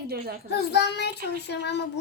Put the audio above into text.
Gidiyoruz arkadaşlar. Hızlanmaya çalışıyorum ama bu.